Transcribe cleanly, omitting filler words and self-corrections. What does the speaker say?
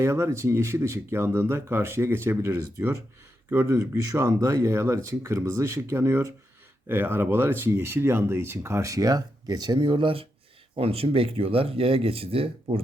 Yayalar için yeşil ışık yandığında karşıya geçebiliriz diyor. Gördüğünüz gibi şu anda yayalar için kırmızı ışık yanıyor. Arabalar için yeşil yandığı için karşıya geçemiyorlar. Onun için bekliyorlar. Yaya geçidi burada.